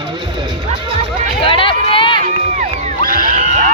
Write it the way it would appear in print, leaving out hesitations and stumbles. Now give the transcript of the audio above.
कडक रे.